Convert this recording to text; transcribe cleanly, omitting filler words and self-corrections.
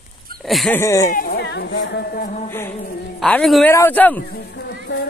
हामी घुमेर आउँछौँ।